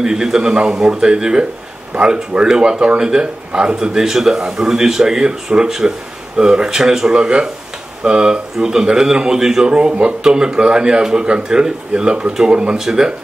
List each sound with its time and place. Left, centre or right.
0.0 s speech: centre